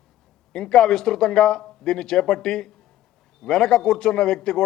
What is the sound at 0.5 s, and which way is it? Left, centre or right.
A man's voice, left.